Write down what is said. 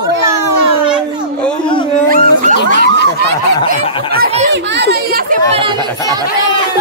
Ahora ya se.